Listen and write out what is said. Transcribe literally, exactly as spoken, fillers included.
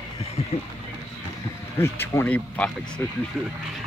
twenty bucks.